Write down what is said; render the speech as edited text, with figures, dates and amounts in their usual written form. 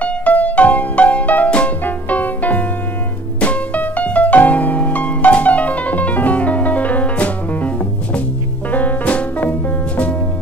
(no speech)